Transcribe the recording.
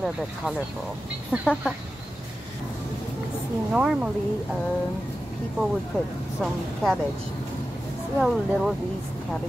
Little bit colorful. See, normally people would put some cabbage. See how little these cabbage